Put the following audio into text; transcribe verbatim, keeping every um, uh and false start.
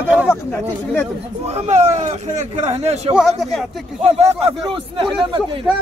ما قنعتيش بنادم. وما كرهناش. وهذا غيعطيك. وباقا فلوسنا حنا ما كاينه.